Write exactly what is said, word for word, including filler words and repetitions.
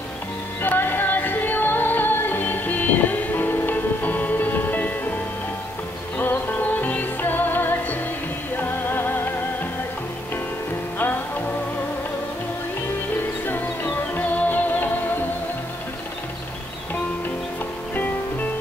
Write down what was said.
私は生きる。ここに幸あり青い空。